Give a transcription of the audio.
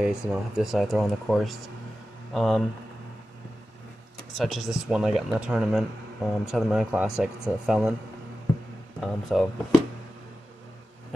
And I'll have to decide to throw on the course. Such as this one I got in the tournament, Southern Mountain Classic. It's a Felon. So.